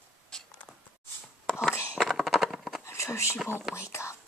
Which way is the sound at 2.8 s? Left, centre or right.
Left.